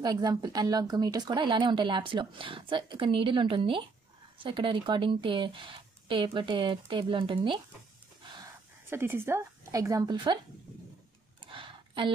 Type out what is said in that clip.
Example analogue metres కూడా ఇలానే ఉంటాయి ల్యాబ్స్లో. సో ఇక్కడ నీడిల్ ఉంటుంది. సో ఇక్కడ రికార్డింగ్ టేబుల్ ఉంటుంది. So this is the example for.